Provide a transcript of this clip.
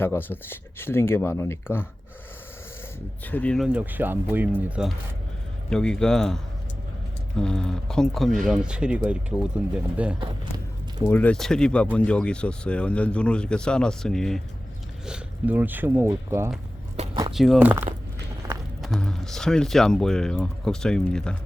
작아서 실린 게 많으니까. 체리는 역시 안 보입니다. 여기가 컴컴이랑 체리가 이렇게 오던 데인데 원래 체리밥은 여기 있었어요. 근데 눈을 이렇게 싸놨으니 눈을 치우면 올까? 지금 3일째 안 보여요. 걱정입니다.